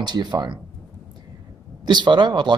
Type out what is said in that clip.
Onto your phone. This photo I'd like